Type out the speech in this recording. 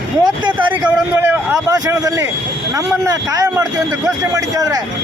30ನೇ ತಾರೀಕು ಅವರೊಂದು ವೇಳೆ ಆ ಭಾಷಣದಲ್ಲಿ ನಮ್ಮನ್ನು ಕಾಯಂ ಮಾಡ್ತೀವಿ ಅಂತ ಘೋಷಣೆ ಮಾಡಿದ್ದಾದರೆ.